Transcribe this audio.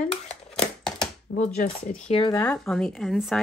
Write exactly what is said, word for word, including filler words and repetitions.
We'll just adhere that on the inside.